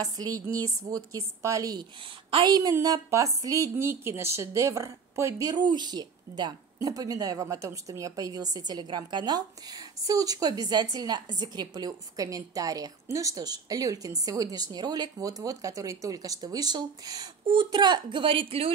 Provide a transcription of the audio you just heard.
Последние сводки с полей, а именно последний киношедевр Поберухи. Да, напоминаю вам о том, что у меня появился телеграм-канал. Ссылочку обязательно закреплю в комментариях. Ну что ж, Лёлькин сегодняшний ролик, вот-вот, который только что вышел. Утро, говорит Лёлька.